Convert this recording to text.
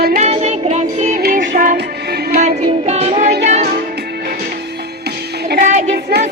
Вона найкрасивіша, матінка моя, радісно.